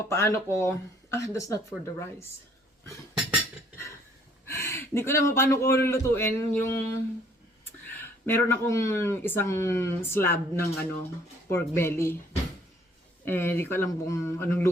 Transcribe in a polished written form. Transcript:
Paano ko, ah, that's not for the rice. Hindi ko alam paano ko lulutuin yung meron akong isang slab ng ano, pork belly. Eh, di ko alam kung anong